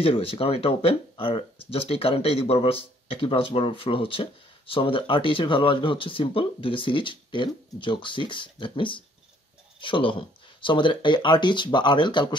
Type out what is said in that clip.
রয়েছে, কারণ এটা ওপেন আর জাস্ট এই কারেন্টটা এদিক বরাবর একই ব্রাঞ্চ বরাবর ফ্লো হচ্ছে। সো আমাদের আরটিএইচ এর ভ্যালু আসবে হচ্ছে সিম্পল দুইটা সিরিজ 10 যোগ 6, that means 16 ohm. So আমাদের এই আরটিএইচ বা আরএল।